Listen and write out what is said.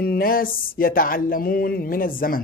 الناس يتعلمون من الزمن.